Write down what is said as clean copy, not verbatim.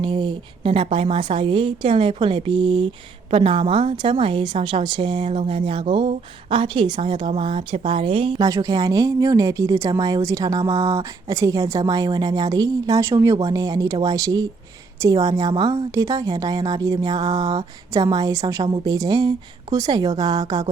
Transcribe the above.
နေ့နံနက်ပိုင်းမှစ၍ပြန်လည်ဖွင့်လှစ်ပြီးပနာမှာကျန်းမာရေးစောင့်ရှောက်ခြင်းလုပ်ငန်းများကိုအားဖြည့်ဆောင်ရွက်သွားမှာဖြစ်ပါတယ်။လာရှိုးခရိုင်နှင့်မြို့နယ်ပြည်သူ့ကျန်းမာရေးဦးစီးဌာနမှအခြေခံကျန်းမာရေးဝန်ထမ်းများသည်လာရှိုးမြို့ပေါ်နှင့်အနီးတစ်ဝိုက်ရှိကျေးရွာများမှာဒေသခံတိုင်းရင်းသားပြည်သူများအားကျန်းမာရေးစောင့်ရှောက်မှုပေးခြင်း၊ကူးစက်ရောဂါကာကွယ်